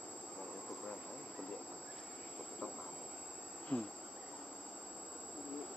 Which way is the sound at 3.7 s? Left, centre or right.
Left.